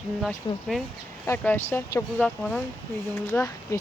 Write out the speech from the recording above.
Açmayı unutmayın. Arkadaşlar, çok uzatmadan videomuza geçelim.